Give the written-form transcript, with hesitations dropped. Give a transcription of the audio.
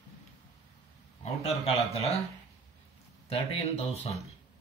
Outer காலத்தில் 13,000.